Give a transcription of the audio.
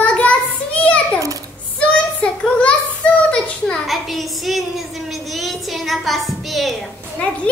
Светом солнце круглосуточно. Апельсин незамедлительно поспели. Над.